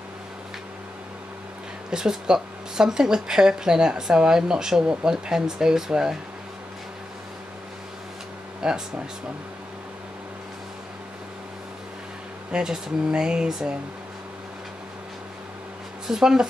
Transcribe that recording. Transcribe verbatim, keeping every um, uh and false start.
This was got something with purple in it, so I'm not sure what, what pens those were. That's a nice one. They're just amazing. This is one of the